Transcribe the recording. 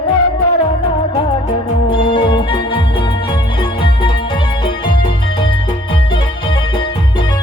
પોકરણગઢનું.